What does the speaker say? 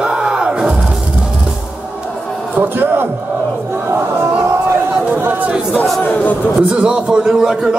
Fuck yeah! This is off our new record.